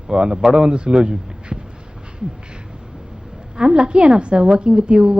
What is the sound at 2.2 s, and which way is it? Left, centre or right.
Owl, right.